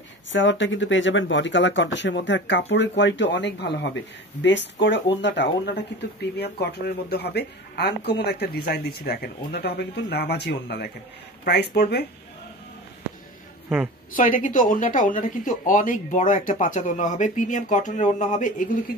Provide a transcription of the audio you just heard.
সালোয়ারটা কিন্তু পেয়ে যাবেন বডি কালার কন্ট্রাস্টের মধ্যে, আর কাপড়ের কোয়ালিটি অনেক ভালো হবে। বেস্ট করে ওড়নাটা কিন্তু প্রিমিয়াম কটনের মধ্যে হবে। আনকমন একটা ডিজাইন দিচ্ছি দেখেন, ওড়নাটা হবে কিন্তু নামাজি ওড়না দেখেন। প্রাইস পড়বে। সো এটা কিন্তু ওড়নাটা কিন্তু অনেক বড় একটা পাঁচাত ওড়না হবে, প্রিমিয়াম কটনের ওড়না হবে। এগুলো কিন্তু।